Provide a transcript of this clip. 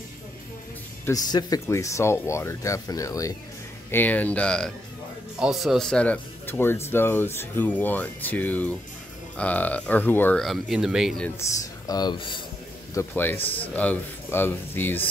Specifically saltwater, definitely. And also set up towards those who want to, or who are in the maintenance of the place, of these.